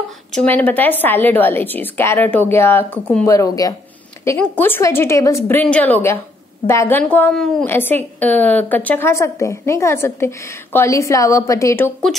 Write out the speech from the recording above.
जो मैंने बताया सैलेड वाले चीज, कैरेट हो गया, कुकुम्बर हो गया। लेकिन कुछ वेजिटेबल्स, ब्रिंजल हो गया, बैगन को हम ऐसे कच्चा खा सकते हैं? नहीं खा सकते। कॉलीफ्लावर, पटेटो, कुछ।